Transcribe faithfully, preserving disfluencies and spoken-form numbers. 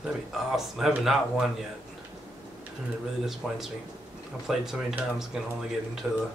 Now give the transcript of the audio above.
That'd be awesome. I have not won yet, and it really disappoints me. I've played so many times, I can only get into the